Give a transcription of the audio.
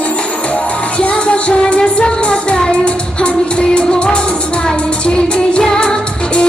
Я бажання загадаю, а ніхто його не знає, тільки я. І